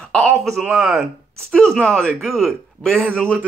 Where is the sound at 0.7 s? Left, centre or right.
Centre.